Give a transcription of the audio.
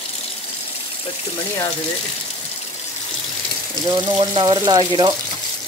10 மணி ஆகுது. இது ஒன்று 1 ஹவரில் ஆகிடும்.